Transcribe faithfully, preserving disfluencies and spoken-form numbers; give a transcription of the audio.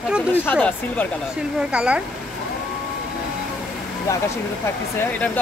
দুইশো। সাদা silver colour, silver colour আকাশের ভিতর থাকতেছে। এটার।